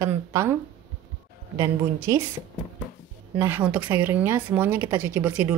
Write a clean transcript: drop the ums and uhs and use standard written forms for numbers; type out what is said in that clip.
kentang, dan buncis. Nah, untuk sayurnya semuanya kita cuci bersih dulu.